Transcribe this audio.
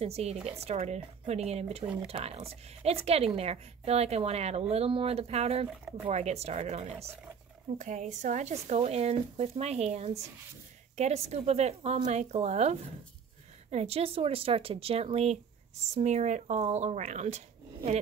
To get started putting it in between the tiles. It's getting there. I feel like I want to add a little more of the powder before I get started on this. Okay, so I just go in with my hands, get a scoop of it on my glove, and I just sort of start to gently smear it all around. And it